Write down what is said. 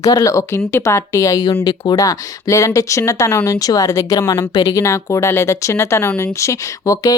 దగ్గరలో ఒక ఇంటి పార్టీ అయ్యుండి కూడా, లేదంటే చిన్నతనం నుంచి వారి దగ్గర మనం పెరిగినా కూడా, లేదా చిన్నతనం నుంచి ఒకే